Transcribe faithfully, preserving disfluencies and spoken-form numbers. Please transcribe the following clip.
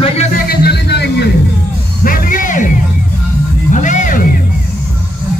भैया दे के चले जाएंगे। बोलिए हेलो।